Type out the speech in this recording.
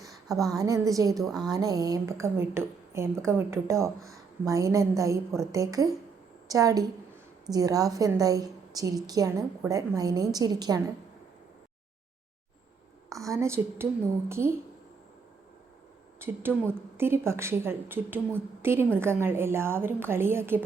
അപ്പോൾ ആന എന്ത് ചെയ്തു? ആന ഏമ്പക്കം വിട്ടു. ഏമ്പക്കം വിട്ടുട്ടോ. മൈന എന്തായി? പുറത്തേക്ക് ചാടി. ജിറാഫ് എന്തായി? ചിരിക്കുകയാണ്. കൂടെ മൈനയും ചിരിക്കുകയാണ്. ആന ചുറ്റും നോക്കി. ചുറ്റും ഒത്തിരി പക്ഷികൾ, ചുറ്റും ഒത്തിരി മൃഗങ്ങൾ, എല്ലാവരും കളിയാക്കി.